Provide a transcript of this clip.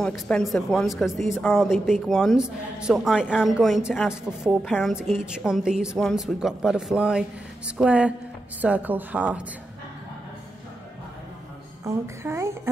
Expensive ones, because these are the big ones. So I am going to ask for £4 each on these ones. We've got butterfly, square, circle, heart. Okay.